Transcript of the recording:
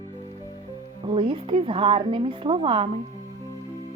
Лист із гарними словами.